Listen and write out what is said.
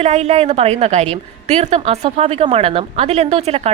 മനസ്സിലായില്ല എന്ന് പറയുന്ന കാര്യം തീർത്തും അസ്വാഭാവികമാണെന്നും അതിലെന്തോ ചില